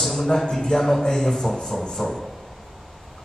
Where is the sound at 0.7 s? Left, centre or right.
Centre.